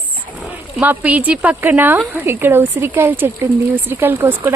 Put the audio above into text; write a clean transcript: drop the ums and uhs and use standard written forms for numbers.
మా పీజీ పక్కన ఇక్కడ ఉసిరికాయల చెట్టు ఉంది. ఉసిరికాయలు కోసుకోవడానికి.